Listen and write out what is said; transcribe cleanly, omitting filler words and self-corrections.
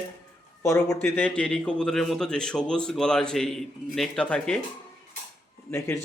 পরবর্তীতে টেডি কবুতরের মতো যে সবুজ গলার যেই নেকটা থাকে, নেকের।